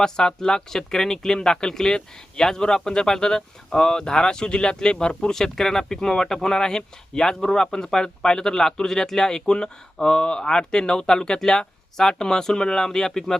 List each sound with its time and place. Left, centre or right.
0.0 s speech: centre
5.3 s speech: centre